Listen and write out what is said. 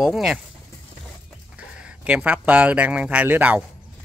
4 nha. Kem Pháp tơ đang mang thai lứa đầu.